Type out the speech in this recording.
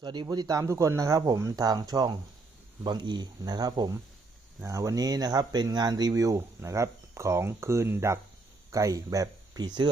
สวัสดีผู้ติดตามทุกคนนะครับผมทางช่อง บังอีนะครับผม นะวันนี้นะครับเป็นงานรีวิวนะครับของคืนดักไก่แบบผีเสื้อ